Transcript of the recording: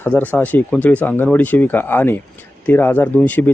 639 अंगणवाडी सेविका आणि 13,242.